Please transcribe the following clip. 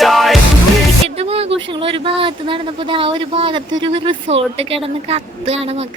വെടിക്കെട്ടും ആഘോഷങ്ങൾ ഒരു ഭാഗത്ത് നടന്നപ്പോൾ ആ ഒരു ഭാഗത്തൊരു റിസോർട്ട് കിടന്ന് കത്തുകയാണ് മക്കൾ.